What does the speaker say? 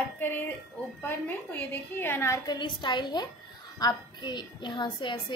बात करें ऊपर में तो ये देखिए, ये अनारकली स्टाइल है। आपके यहाँ से ऐसे।